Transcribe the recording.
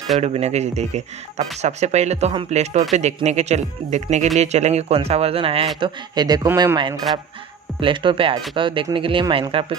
Video बिना के देखे। तब सबसे पहले तो हम प्ले स्टोर पे देखने के लिए चलेंगे कौन सा वर्जन आया है। तो ये देखो, मैं Minecraft play store पे आ चुका हूँ देखने के लिए माइनक्राफ्ट पे।